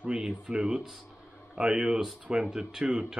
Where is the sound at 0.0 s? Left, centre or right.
Centre.